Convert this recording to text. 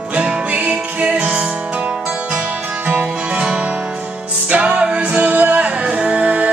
When we kiss, the stars align.